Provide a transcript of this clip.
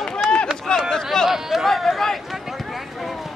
Let's go, let's go. Right, right, right.